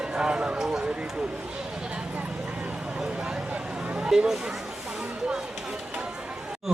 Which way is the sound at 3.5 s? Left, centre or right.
Centre.